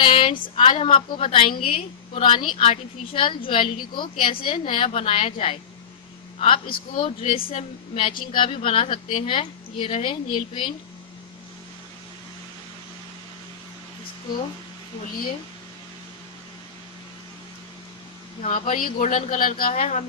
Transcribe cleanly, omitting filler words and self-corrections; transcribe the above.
Friends, आज हम आपको बताएंगे पुरानी आर्टिफिशियल ज्वेलरी को कैसे नया बनाया जाए। आप इसको ड्रेस से मैचिंग का भी बना सकते हैं। ये रहे नेल पेंट, इसको खोलिए। यहाँ पर ये गोल्डन कलर का है, हम